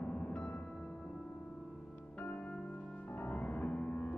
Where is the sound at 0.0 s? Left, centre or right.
Left.